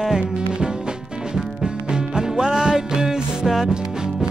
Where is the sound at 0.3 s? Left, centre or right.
Right.